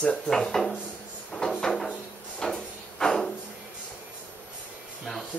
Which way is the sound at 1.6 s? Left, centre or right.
Centre.